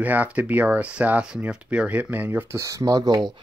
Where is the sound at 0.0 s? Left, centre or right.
Right.